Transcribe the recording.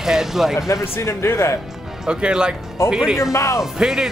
Head like. I've never seen him do that. Okay, like, Petey, Open your mouth. Petey,